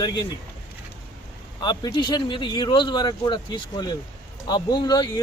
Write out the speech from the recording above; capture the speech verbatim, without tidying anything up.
జరిగింది. ఆ పిటిషన్ మీద ఈ రోజు వరకు కూడా తీసుకోలేదు. ఆ భూమిలో ఈ.